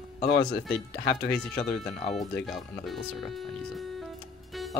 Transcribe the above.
Otherwise, if they have to face each other, then I will dig out another Lacerta and use it.